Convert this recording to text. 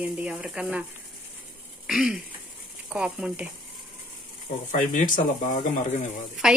ఎవరికన్నా కోపం ఉంటే. ఒక 5 minutes అలా బాగా మరగనివ్వాలి. 5.